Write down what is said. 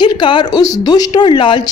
आखिरकार उस दुष्ट और लालची।